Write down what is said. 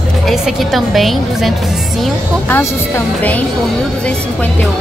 Esse aqui também, 205. Asus também por 1.258.